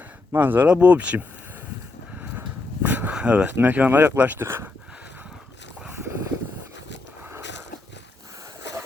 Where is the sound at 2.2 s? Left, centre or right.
Right.